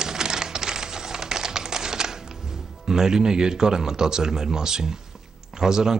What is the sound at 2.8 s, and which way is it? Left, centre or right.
Speech, centre.